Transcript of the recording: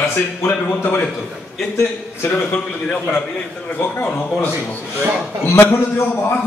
Hacer una pregunta por esto. ¿Este será mejor que lo tiremos para arriba y usted lo recoja o no? ¿Cómo lo hacemos? Mejor lo tiramos para abajo.